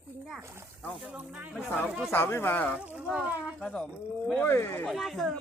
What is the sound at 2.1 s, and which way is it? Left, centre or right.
Speech, left.